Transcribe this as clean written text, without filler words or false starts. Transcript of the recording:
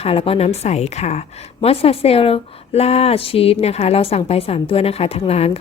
แล้วก็น้ำใสค่ะมอสซาเรลล่าชีสนะคะ เราสั่งไป 3 ตัวนะคะ ทางร้าน